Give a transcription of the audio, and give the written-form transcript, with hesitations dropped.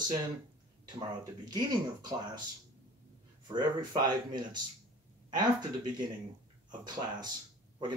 In tomorrow at the beginning of class, for every 5 minutes after the beginning of class, we're going